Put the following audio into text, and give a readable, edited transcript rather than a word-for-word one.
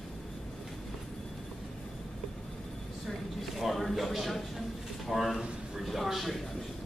Sir, did you say Harm reduction. Harm reduction. Harm reduction.